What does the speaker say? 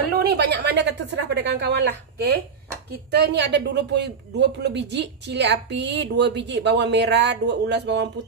Telur ni banyak mana kata terserah pada kawan-kawan lah. Okey. Kita ni ada 20 biji cili api, 2 biji bawang merah, 2 ulas bawang putih.